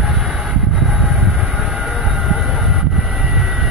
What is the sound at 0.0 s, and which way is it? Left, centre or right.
Vehicle, centre.